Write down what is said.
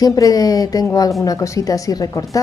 Siempre tengo alguna cosita así recortada.